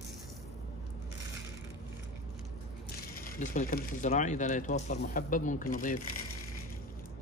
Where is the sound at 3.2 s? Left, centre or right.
Left.